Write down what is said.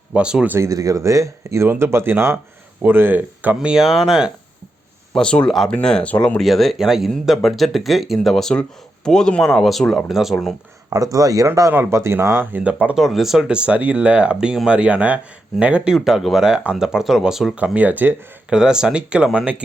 வசூல் செய்திருக்கிறது. இது வந்து பார்த்திங்கன்னா ஒரு கம்மியான வசூல் அப்படின்னு சொல்ல முடியாது. ஏன்னா இந்த பட்ஜெட்டுக்கு இந்த வசூல் போதுமான வசூல் அப்படின்னு தான் சொல்லணும். அடுத்ததாக இரண்டாவது நாள் பார்த்தீங்கன்னா இந்த படத்தோட ரிசல்ட்டு சரியில்லை அப்படிங்கிற மாதிரியான நெகட்டிவ் டாக் வர அந்த படத்தோட வசூல் கம்மியாச்சு. கிட்டத்தட்ட சனிக்கிழமை அன்னைக்கு.